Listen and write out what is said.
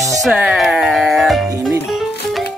Set ini.